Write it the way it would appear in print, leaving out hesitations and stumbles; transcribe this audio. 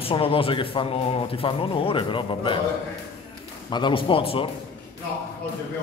Sono cose che ti fanno onore, però va bene. Ma dallo sponsor? No, oggi abbiamo.